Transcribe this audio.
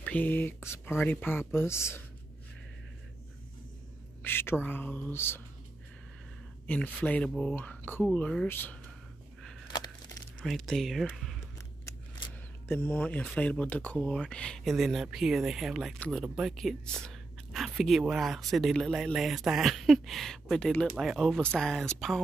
Pigs, party poppers, straws, inflatable coolers right there. Then more inflatable decor. And then up here they have like the little buckets. I forget what I said they looked like last time, but they look like oversized palm.